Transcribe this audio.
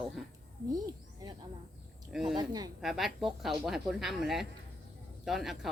ฮะ นี่ไอ้แบบเอามา เออ ผ้าบัดใหญ่ ผ้าบัดปกเขาบ่ให้พ้นห้ำมาแล้ว ตอนเอาเขา